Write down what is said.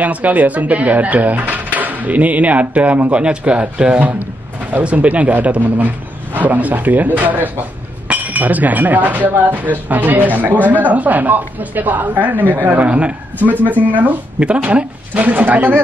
Sayang sekali ya, sumpit nggak ada. Ini ada, mangkoknya juga ada. Tapi sumpitnya nggak ada, teman-teman. Kurang syahdu ya. Baris nggak enak ya? Aku enak. Oh, enak. Mesti kok aku. Enak. Enak. Semit-semit sing anu? Mitra enak? Semit sing.